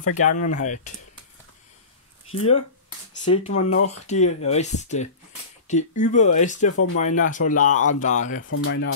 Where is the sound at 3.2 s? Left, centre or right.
Centre.